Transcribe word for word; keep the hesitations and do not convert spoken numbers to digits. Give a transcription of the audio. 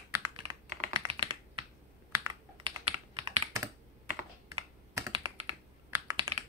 (no speech)